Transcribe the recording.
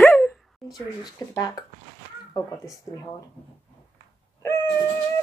So just clip it back. Oh god, this is gonna be hard.